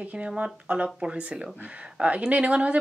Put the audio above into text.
সেইখিনি সময়ত অলপ পঢ়িছিলোঁ। কিন্তু এনেকুৱা নহয় যে।